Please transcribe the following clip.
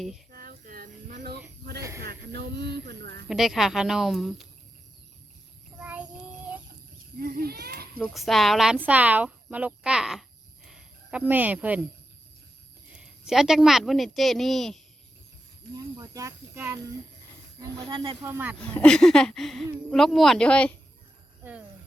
สาวกันมาลกพอได้ขาขนมเพิ่นว่า ไม่ได้ค่าขนม สบายดี ลูกสาวหลานสาวมาลกกะ กับแม่เพิ่นสิเอาจักหมัดบ่นี่เจนี่ ยังบ่จักคือกัน ยังบ่ทันได้พ่อหมัดมา ลกม่วนอยู่เฮ้ย เออ